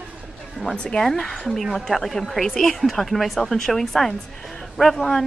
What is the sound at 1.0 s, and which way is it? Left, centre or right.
Speech, centre.